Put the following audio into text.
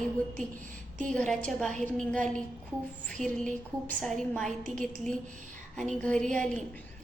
होती. ती घराच्या बाहेर निघाली, खूप फिरली, खूप सारी माहिती घेतली आणि घरी आली.